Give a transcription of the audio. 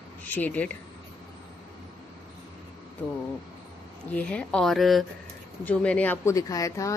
Shaded, तो ये है। और जो मैंने आपको दिखाया था।